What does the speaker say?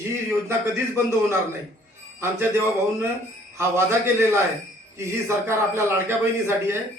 ही योजना कधीच बंद होणार नाही. आमच्या देवाभाऊंना हा वादा केलेला आहे की ही सरकार आपल्या लाडक्या बहिणीसाठी आहे.